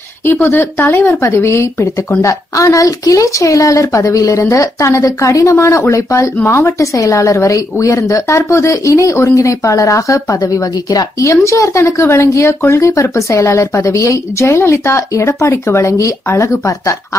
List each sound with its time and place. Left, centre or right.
0.3 s a woman's voice: left
2.5 s speech: left